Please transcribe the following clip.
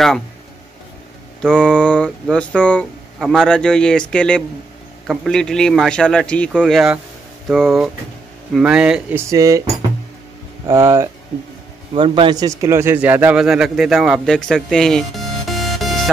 ग्राम। तो दोस्तों हमारा जो ये स्केल है कम्प्लीटली माशाल्लाह ठीक हो गया। तो मैं इससे 1.6 किलो से ज़्यादा वज़न रख देता हूँ। आप देख सकते हैं।